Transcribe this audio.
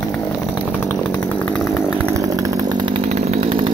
(no speech)